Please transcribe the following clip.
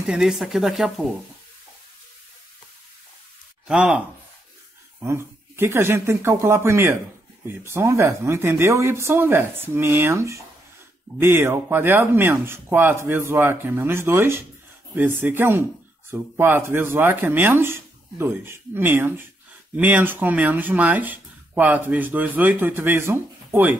Entender isso aqui daqui a pouco. Tá lá. O que que a gente tem que calcular primeiro? O y vértice. Vamos entender o y vértice. Menos b ao quadrado menos 4 vezes o a, que é menos 2, vezes c, que é 1. Sobre 4 vezes o a, que é menos 2. Menos, menos com menos mais, 4 vezes 2, 8, 8 vezes 1, 8.